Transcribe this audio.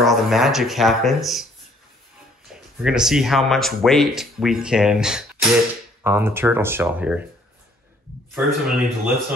All the magic happens. We're gonna see how much weight we can get on the turtle shell here. First, I'm gonna need to lift some.